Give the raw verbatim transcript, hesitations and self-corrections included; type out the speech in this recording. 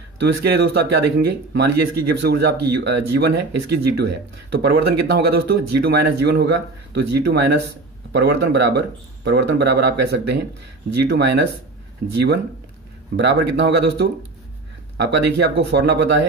तो इसके लिए दोस्तों आप क्या देखेंगे, मान लीजिए इसकी गिब्स ऊर्जा आपकी जी वन है, इसकी जी टू है, तो परिवर्तन कितना होगा दोस्तों, G two minus G one होगा। तो जी टू माइनस परिवर्तन बराबर परिवर्तन बराबर आप कह सकते हैं G two minus G one बराबर कितना होगा दोस्तों आपका। देखिए आपको फॉर्मूला पता है।